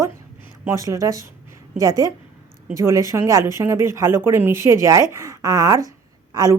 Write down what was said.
মশলাটা যাতে ঝোলের সঙ্গে আলুর সঙ্গে বেশ ভালো করে মিশে যায় আর আলু।